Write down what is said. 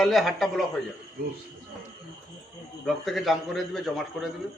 তাহলে হার্টটা ব্লক হয়ে যাবে, রক্তকে জাম করে দিবে, জমাট করে দিবে।